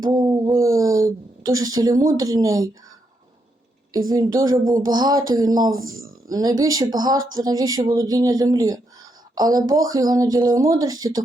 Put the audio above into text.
Був дуже целомудренний, і він дуже був багатий, він мав найбільше багатство, найбільше володіння землі. Але Бог його наділив мудрості.